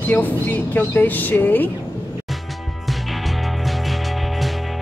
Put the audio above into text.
Que eu deixei.